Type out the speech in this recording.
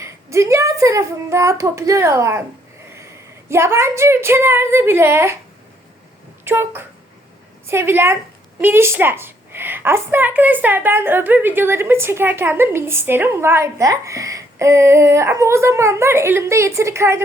Dünya tarafında popüler olan, yabancı ülkelerde bile çok sevilen minişler. Aslında arkadaşlar, ben öbür videolarımı çekerken de minişlerim vardı. Ama o zamanlar elimde yeteri kaynak